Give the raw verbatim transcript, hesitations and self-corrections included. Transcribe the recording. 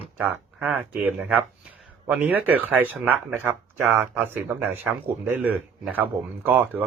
จาก ห้า เกมนะครับ วันนี้ถ้าเกิดใครชนะนะครับ จะตัดสินตำแหน่งแชมป์กลุ่มได้เลยนะครับผมก็ถือว่า